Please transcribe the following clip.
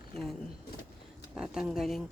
Yan. Tatanggalin.